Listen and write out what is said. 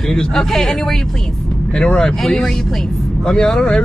Can you just be clear? Okay, anywhere you please. Anywhere I please? Anywhere you please. I mean, I don't know.